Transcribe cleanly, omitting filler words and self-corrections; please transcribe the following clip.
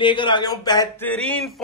लेकर आ गया हूँ बेहतरीन।